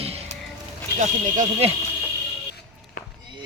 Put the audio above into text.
Kakhine, kakhine.